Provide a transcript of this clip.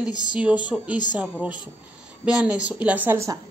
Delicioso y sabroso. Vean eso. Y la salsa.